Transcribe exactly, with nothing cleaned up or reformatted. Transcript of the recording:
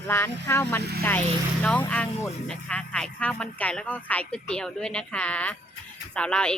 ร้านข้าวมันไก่น้องอางุ่นนะคะ ขายข้าวมันไก่แล้วก็ขายก๋วยเตี๋ยวด้วยนะคะ สาวลาวเอง.